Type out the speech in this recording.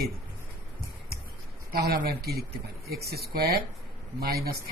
দিই। তাহলে আমরা কি লিখতে পারি? X square minus.